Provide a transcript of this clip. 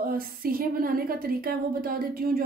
सीखें बनाने का तरीका है वो बता देती हूँ। जो।